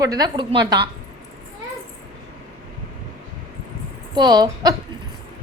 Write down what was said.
போட்டுனா கொடுக்க மாட்டான். போ.